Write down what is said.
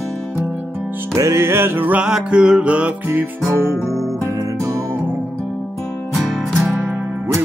Steady as a rock, her love keeps rolling on. We